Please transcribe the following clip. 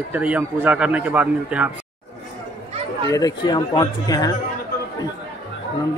देखते रहिए, हम पूजा करने के बाद मिलते हैं आपसे। ये देखिए हम पहुंच चुके हैं।